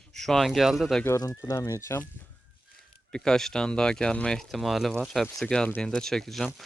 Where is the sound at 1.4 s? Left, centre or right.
Left.